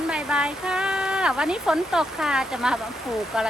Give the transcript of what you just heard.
บายๆค่ะ วันนี้ฝนตกค่ะ จะมาปลูกอะไร